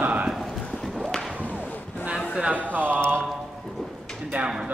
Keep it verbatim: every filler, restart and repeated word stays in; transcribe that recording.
And then sit up tall and downward.